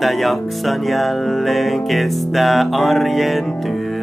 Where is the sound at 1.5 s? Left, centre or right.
Centre.